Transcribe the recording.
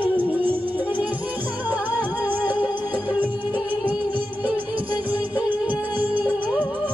रहता है। मेरे भी दिल की।